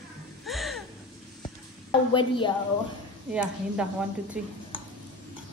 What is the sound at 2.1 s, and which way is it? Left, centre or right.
Speech, centre.